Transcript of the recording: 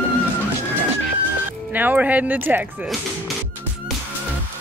Now we're heading to Texas.